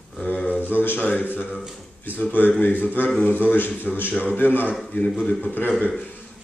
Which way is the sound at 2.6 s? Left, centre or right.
Left.